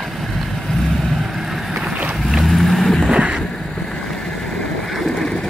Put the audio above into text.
(no speech)